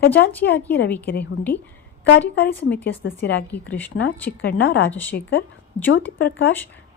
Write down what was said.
ಖಜಾಂಚಿಯಾಗಿ ರವಿ ಕೆರೆಹುಂಡಿ, ಕಾರ್ಯಕಾರಿ ಸಮಿತಿಯ ಸದಸ್ಯರಾಗಿ ಕೃಷ್ಣ, ಚಿಕ್ಕಣ್ಣ, ರಾಜಶೇಖರ್, ಜ್ಯೋತಿ ಪ್ರಕಾಶ್.